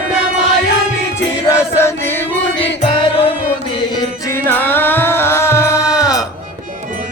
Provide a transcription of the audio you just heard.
మాయని చిర సంజీవుని కరువు తీర్చిన.